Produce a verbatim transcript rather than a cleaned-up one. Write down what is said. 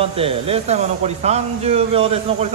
番手、レースタイムは残りさんじゅうびょうです。残り。